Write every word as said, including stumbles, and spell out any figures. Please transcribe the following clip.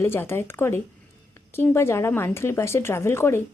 যাতায়াত করে কিংবা যারা মান্থলি পাসে ট্রাভেল করে।